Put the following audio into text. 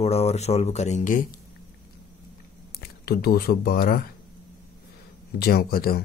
थोड़ा और सॉल्व करेंगे तो 212 ज्यों का त्यों।